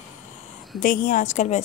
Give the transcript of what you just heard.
दही आजकल वैसे।